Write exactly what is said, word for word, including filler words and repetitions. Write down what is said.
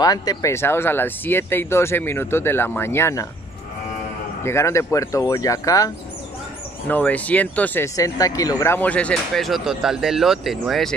Pesados a las siete y doce minutos de la mañana. Llegaron de Puerto Boyacá. novecientos sesenta kilogramos es el peso total del lote, novecientos.